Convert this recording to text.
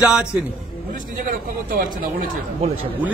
যা আছে নি। পুলিশ নিজেকে রক্ষা করতে পারছে না বলেছে।